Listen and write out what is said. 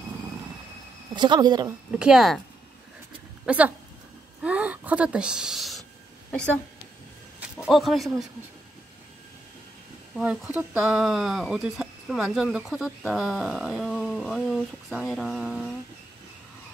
잠깐만 기다려봐. 루키야. 맛있어. 커졌다, 씨. 맛있어. 가만있어, 가만있어, 가만있어. 와, 커졌다. 어제 좀 안 좋았는데 커졌다. 아유, 아유, 속상해라.